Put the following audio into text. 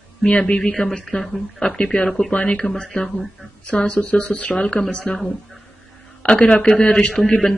मियाँ बीवी का मसला हो, अपने प्यारों को पाने का मसला हो, सास ससुर ससुराल का मसला हो, अगर आपके घर रिश्तों की।